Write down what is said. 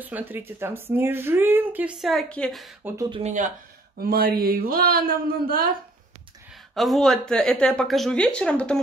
Смотрите, там снежинки всякие. Вот тут у меня Мария Ивановна, да. Вот, это я покажу вечером, потому